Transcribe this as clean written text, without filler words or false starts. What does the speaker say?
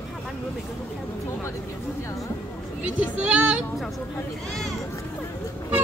준비됐어요?